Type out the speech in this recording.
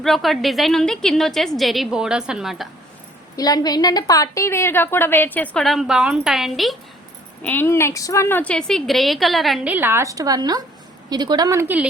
Brocade design ఉంది, కింద వచ్చేసి జెరీ బోర్డర్స్ అనమాట. ఇలాంటివి ఏంటంటే పార్టీ వేర్గా కూడా వేర్ చేసుకోవడం బాగుంటాయండి. And next one వచ్చేసి గ్రే కలర్ అండి, లాస్ట్ వన్. ఇది కూడా మనకి.